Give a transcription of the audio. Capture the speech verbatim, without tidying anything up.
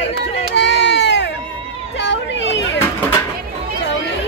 Over there! Tony! Tony?